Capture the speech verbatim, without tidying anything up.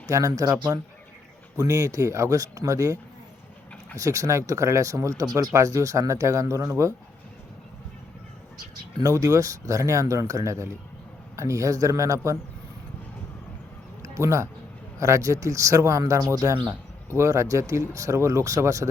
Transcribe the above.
त्यानंतर आपण पुणे येथे ऑगस्टमध्ये शिक्षण आयुक्त कार्यालयासमोर तब्बल पाच दिवस अन्नत्याग आंदोलन व नऊ दिवस धरणे आंदोलन करण्यात आले. आणि ह्याच दरम्यान आपण पुन्हा राज्यातील सर्व आमदार महोदयांना व राज्यातील सर्व लोकसभा सदस्य.